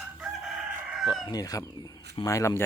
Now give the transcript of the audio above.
ก็นี่นะครับ ไม้ลำไย